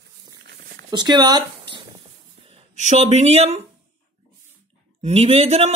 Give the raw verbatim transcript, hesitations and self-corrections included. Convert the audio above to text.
उसके बाद सौविनयम निवेदनम।